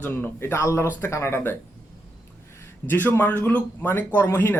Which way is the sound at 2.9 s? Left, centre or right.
Left.